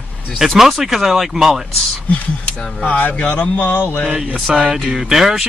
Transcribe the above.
It's mostly because I like mullets. I've got a mullet. Yes, I do. There she